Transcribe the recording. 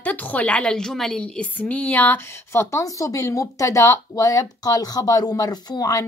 تدخل على الجمل الاسمية فتنصب المبتدأ ويبقى الخبر مرفوعا.